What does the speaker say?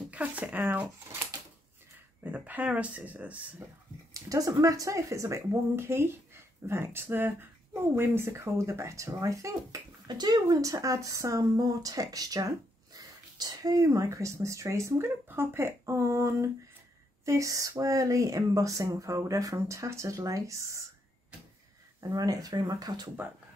Cut it out with a pair of scissors. It doesn't matter if it's a bit wonky. In fact, the more whimsical, the better, I think. I do want to add some more texture to my Christmas tree, so I'm going to pop it on this swirly embossing folder from Tattered Lace and run it through my Cuttlebug.